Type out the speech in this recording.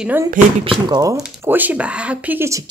는 베이비 핑거 꽃이 막 피기 직전.